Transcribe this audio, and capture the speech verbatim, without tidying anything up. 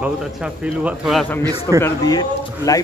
बहुत अच्छा फील हुआ, थोड़ा सा मिस तो कर दिए लाइफ।